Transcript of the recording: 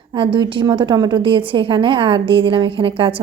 দুইটির মতো টমেটো দিয়েছি এখানে, আর দিয়ে দিলাম এখানে কাঁচা।